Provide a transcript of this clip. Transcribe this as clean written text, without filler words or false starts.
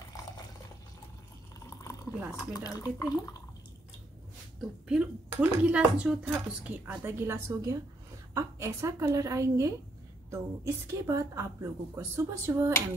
Glass में डाल देते हैं। तो फिर फुल गिलास जो था उसकी आधा गिलास हो गया। अब ऐसा कलर आएंगे। तो इसके बाद आप लोगों को सुबह सुबह।